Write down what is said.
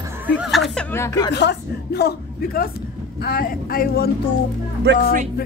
Because no, because I want to break free.